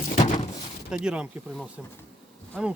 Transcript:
Тоді рамки приносимо. А ну.